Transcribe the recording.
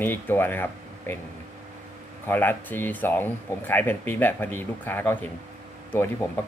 นี้อีกตัวนะครับเป็น คอรัส C2 ผมขายแผ่นปีแหละพอดีลูกค้าก็เห็นตัวที่ผมประ